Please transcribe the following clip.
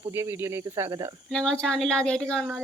പുതിയ വീഡിയോയിലേക്ക് സ്വാഗതം. ഞങ്ങൾ ചാനൽ ആദ്യമായിട്ട് കാണുന്ന.